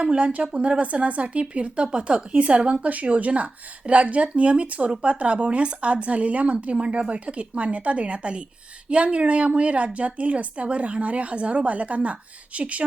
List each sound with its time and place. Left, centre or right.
0.0 s a woman's voice: right